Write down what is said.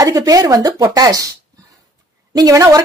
அதுக்கு பேர் வந்து பொட்டாஷ். நீங்க வேணா.